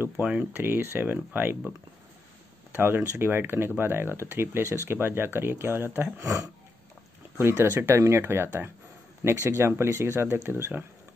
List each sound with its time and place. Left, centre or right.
0.2 s speech: centre
0.6 s speech: right
2.7 s speech: right
6.2 s speech: right
7.3 s speech: right